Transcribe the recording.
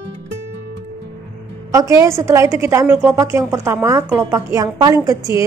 Oke, setelah itu kita ambil kelopak yang pertama, kelopak yang paling kecil.